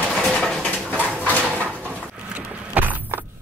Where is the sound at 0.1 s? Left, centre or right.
Centre.